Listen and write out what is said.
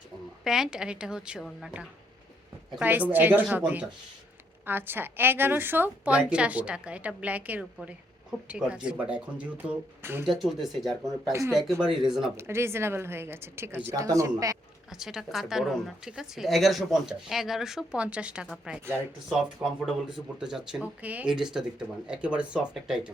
Pant আর এটা হচ্ছে ওড়নাটা। প্রাইস চেঞ্জ হবে। 1150। আচ্ছা, 1150 টাকা। এটা ব্ল্যাকের উপরে। খুব ঠিক আছে। বাট এখন যেহেতু উইন্টার চলতেছে, যার কারণে প্রাইসটা একেবারেই রিজনেবল। রিজনেবল হয়ে গেছে, ঠিক আছে। এটা হচ্ছে কাতান ওড়না। আচ্ছা, এটা কাতান ওড়না, ঠিক আছে। এটা 1150। 1150 টাকা প্রাইস। যারা একটু সফট কমফোর্টেবল কিছু পড়তে চাচ্ছেন, এই ড্রেসটা দেখতে পারেন, একেবারে সফট একটা আইটেম।